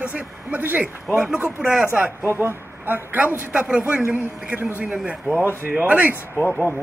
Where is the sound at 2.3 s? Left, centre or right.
Right.